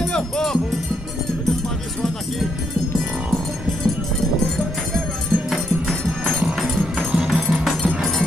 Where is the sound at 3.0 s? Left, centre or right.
Centre.